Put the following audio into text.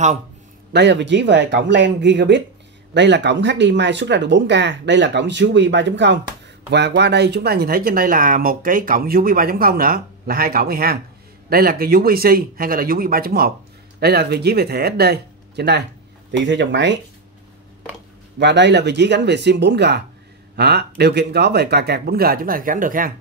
Không. Đây là vị trí về cổng LAN gigabit. Đây là cổng HDMI xuất ra được 4K. Đây là cổng USB 3.0. Và qua đây chúng ta nhìn thấy trên đây là một cái cổng USB 3.0 nữa, là hai cổng này ha. Đây là cái USB-C hay gọi là USB 3.1. Đây là vị trí về thẻ SD trên đây, tùy theo dòng máy. Và đây là vị trí gắn về SIM 4G. Đó, điều kiện có về card 4G chúng ta gắn được ha.